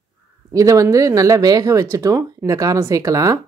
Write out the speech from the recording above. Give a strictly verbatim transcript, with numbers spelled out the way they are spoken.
இதை வந்து நல்லா வேக வச்சுட்டும் இந்த காரம் சேர்க்கலாம்.